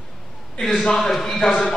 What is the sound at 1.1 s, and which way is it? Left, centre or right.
Speech, centre.